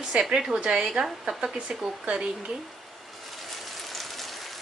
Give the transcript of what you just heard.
Separate हो जाएगा तब तक इसे कुक करेंगे।